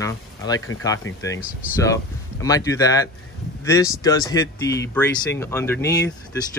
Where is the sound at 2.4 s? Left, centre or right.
Centre.